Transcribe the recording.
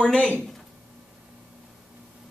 Name.